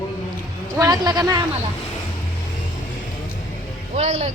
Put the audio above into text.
ओळखलं का नाही आम्हाला? ओळखलं.